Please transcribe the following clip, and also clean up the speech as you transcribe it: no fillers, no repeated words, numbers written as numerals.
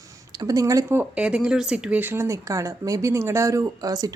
അപ്പോൾ നിങ്ങളിപ്പോൾ ഏതെങ്കിലും ഒരു സിറ്റുവേഷനിൽ നിൽക്കുകയാണ്. മേ ബി നിങ്ങളുടെ ഒരു